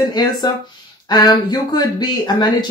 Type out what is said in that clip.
Is you could be a managing